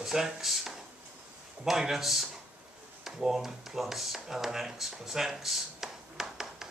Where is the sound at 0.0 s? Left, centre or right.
Centre.